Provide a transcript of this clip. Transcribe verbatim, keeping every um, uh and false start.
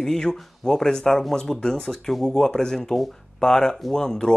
Vídeo vou apresentar algumas mudanças que o Google apresentou para o Android.